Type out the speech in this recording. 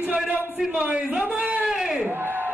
Trời Đông xin mời giơ tay.